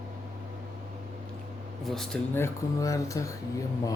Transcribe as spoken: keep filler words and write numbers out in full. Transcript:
В остальних конвертах є.